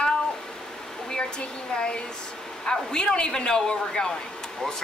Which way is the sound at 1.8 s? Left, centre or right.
Left.